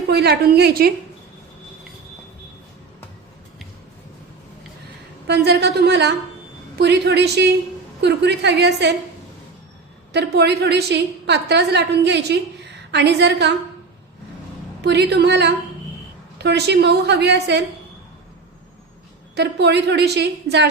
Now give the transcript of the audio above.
पोळी लाटून घ्यायची. पण जर का तुम्हाला पुरी थोडीशी कुरकुरीत हवी असेल तर पोळी थोडीशी पातळच लाटून घ्यायची आणि जर का पुरी तुम्हाला थोडीशी मऊ हवी असेल तर पोळी थोडीशी जाड.